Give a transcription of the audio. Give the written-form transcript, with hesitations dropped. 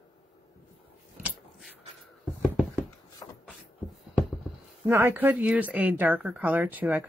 Now I could use a darker color too. I